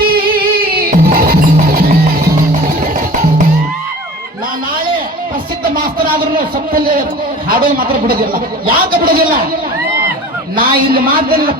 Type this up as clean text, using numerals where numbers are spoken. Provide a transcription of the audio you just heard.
ನಾ ನಾಳೆ ಪ್ರಸಿದ್ಧ ಮಾಸ್ತರ್ ಆದ್ರೂ ಸತ್ತಲ್ಲಿ ಹಾಡೋದು ಮಾತ್ರ ಬಿಡೋದಿಲ್ಲ. ಯಾಕೆ ಬಿಡೋದಿಲ್ಲ? ನಾ ಇಲ್ಲಿ ಮಾತ್ರ.